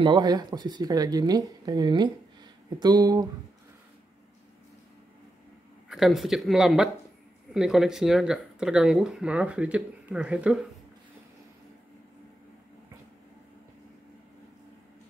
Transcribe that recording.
Bawah ya, posisi kayak gini, itu akan sedikit melambat. Ini koneksinya agak terganggu, maaf sedikit. Nah, itu.